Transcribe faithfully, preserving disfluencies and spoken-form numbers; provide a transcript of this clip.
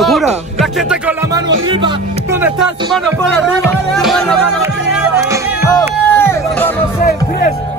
Locura. La gente con la mano arriba. ¿Dónde está su mano para arriba? La mano arriba. Oh, vamos en tres.